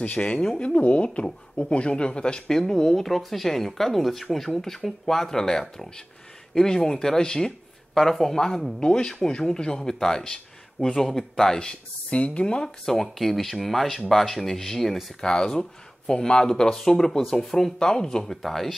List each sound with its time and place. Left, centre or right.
0.0 s speech: left
2.5 s speech: centre; by 12.6 s left
12.6 s speech: centre
15.1 s speech: centre
17.3 s speech: centre
17.7 s speech: centre